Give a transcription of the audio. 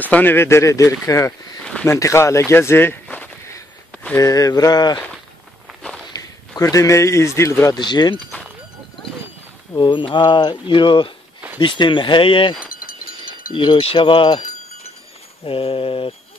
Kurdistanê vê derê Dêrika mentiqa Elegezê vira Kurdê me Êzdî li vira dijîn. Û niha îro 20 me heye. Îro şeva.